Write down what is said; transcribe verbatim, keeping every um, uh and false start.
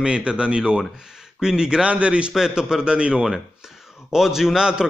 Danilone. Quindi grande rispetto per Danilone. Oggi un altro.